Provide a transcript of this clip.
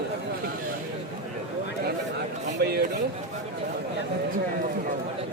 97.